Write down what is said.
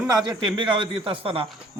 आज या टेंबे गावात येत असताना.